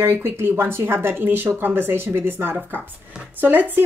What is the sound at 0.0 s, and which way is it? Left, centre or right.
Speech, right.